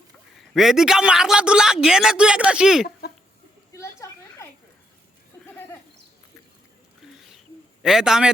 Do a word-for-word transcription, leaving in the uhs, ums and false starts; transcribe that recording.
वेदिका मारला तुला, घे ना तू एकदाशी. तुला चॉकलेट खायचं. ए तामे.